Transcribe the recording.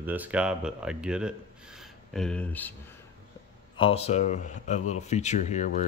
This guy, but I get it. It is also a little feature here where